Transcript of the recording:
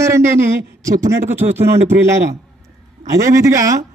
అని చెప్పినట్టుగా చూస్తున్నాండి ప్రియులారా. అదే విధిగా.